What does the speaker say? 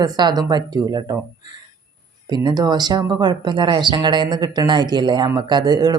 ദിവസം അതും പറ്റൂല കേട്ടോ. പിന്നെ ദോശ ആകുമ്പോൾ കുഴപ്പമില്ല, റേഷൻ കടയിൽ നിന്ന് കിട്ടണ അരിയല്ലേ, നമുക്കത്.